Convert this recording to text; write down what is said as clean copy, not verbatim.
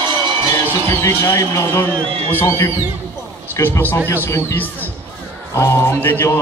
Et ce public-là, il me le redonne au centuple. Ce que je peux ressentir sur une piste en me dédiant.